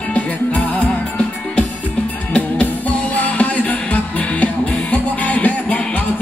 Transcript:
เหตุนา โอ้บอกว่าไอ้นั้นมักคนเดียวบอกว่าไอ้แพ้ความเรา